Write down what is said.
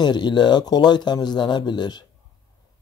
İlə kolay təmizlənə bilir.